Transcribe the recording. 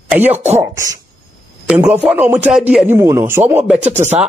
Ɛyɛ court. Nkurɔfoɔ na wɔn taa di anim no, so wɔn bɛtete saa.